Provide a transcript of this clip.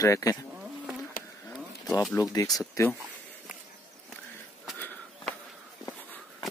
Track है, तो आप लोग देख सकते हो।